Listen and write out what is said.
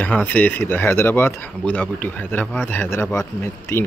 यहाँ से सीधा Hyderabad, Abu Dhabi to Hyderabad. Hyderabad में 3